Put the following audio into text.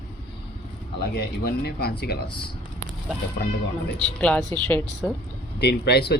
అలాగే ఇవన్నీ fancy colours, డిఫరెంట్గా ఉంటుంది. మంచి క్లాసీ షేడ్స్. దీని ప్రైస్.